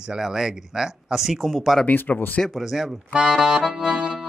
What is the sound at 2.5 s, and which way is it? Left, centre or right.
Speech, centre.